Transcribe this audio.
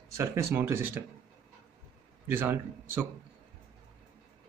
Surface mount resistor. It is also